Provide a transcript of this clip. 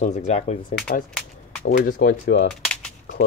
One's exactly the same size. And we're just going to close.